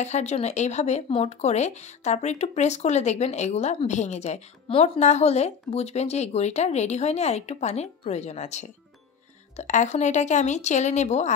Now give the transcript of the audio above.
দেখার জন্য এইভাবে মোট করে তারপর একটু প্রেস করলে দেখবেন এগুলা ভেঙে যায়। মোট না হলে বুঝবেন যে এই গড়িটা রেডি হয়নি আর একটু পানির প্রয়োজন আছে। তো এখন এটাকে আমি চেলে নেব।